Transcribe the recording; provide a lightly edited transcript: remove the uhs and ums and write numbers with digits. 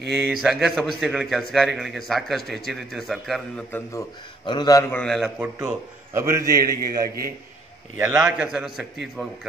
ಈ ಸಂಘ ಸಂಸ್ಥೆಗಳ ಕೆಲಸ ಕಾರ್ಯಗಳಿಗೆ ಸಾಕಷ್ಟು ಹೆಚ್ಚಿನ ರೀತಿಯ ಸರ್ಕಾರದಿಂದ ತಂದು ಅನುದಾನಗಳನ್ನೆಲ್ಲ ಕೊಟ್ಟು ಅಭಿವೃದ್ಧಿ ಏಳಿಗೆಗಾಗಿ ಎಲ್ಲ ಕೆಲಸನೂ ಶಕ್ತಿಯುತವಾಗಿ.